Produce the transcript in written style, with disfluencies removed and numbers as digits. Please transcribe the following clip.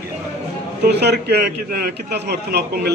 तो सर, कितना समर्थन आपको मिल?